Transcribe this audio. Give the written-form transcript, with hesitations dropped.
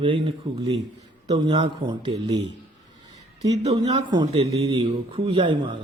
နှစ်ခုလေး3ခွန်1 4ဒီ3ခွန်1 4တွေကိုခုရိုက်မှာ။